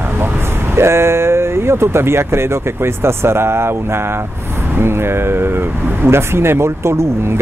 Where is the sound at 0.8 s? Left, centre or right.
Right.